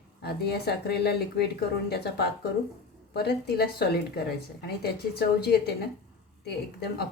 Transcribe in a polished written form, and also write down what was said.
आधी या साखरेला लिक्विड करून त्याचा पाक करू, परत तिला सॉलिड करायचं आणि त्याची चव जी येते ना, ते एकदम.